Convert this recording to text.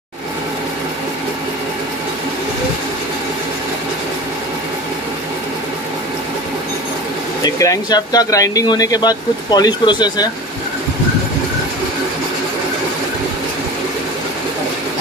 एक क्रैंकशाफ्ट का ग्राइंडिंग होने के बाद कुछ पॉलिश प्रोसेस है।